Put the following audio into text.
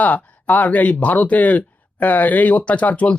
আর এই ভারতে এই অত্যাচার চলছে।